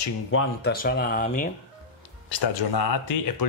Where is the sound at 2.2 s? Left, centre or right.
Left.